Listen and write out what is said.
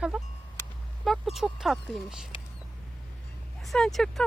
Bakalım. Bak bu çok tatlıymış. Sen çok tatlı.